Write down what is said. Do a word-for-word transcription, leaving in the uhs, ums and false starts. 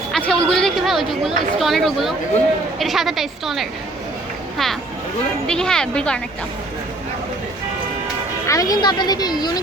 আচ্ছা, ওইগুলো দেখি ভাই, ওইগুলো স্টোনের, ওগুলো, এটা সাদাটা স্টোনের। হ্যাঁ, দেখি, হ্যাঁ, বের করেন একটা। আমি কিন্তু আপনাদেরকে ইউনিক।